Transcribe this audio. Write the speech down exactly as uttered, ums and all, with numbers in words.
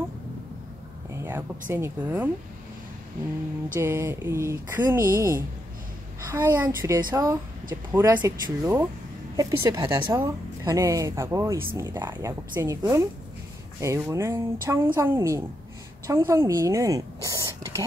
네, 야곱새니금. 음, 이제 이 금이 하얀 줄에서 이제 보라색 줄로 햇빛을 받아서 변해가고 있습니다. 야곱새니금. 네, 요거는 청성민. 청성민은 이렇게.